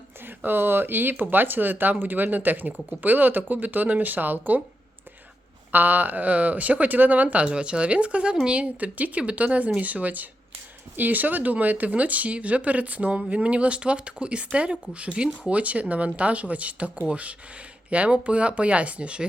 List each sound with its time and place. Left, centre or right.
0.3 s speech: right
5.7 s speech: right
7.4 s speech: right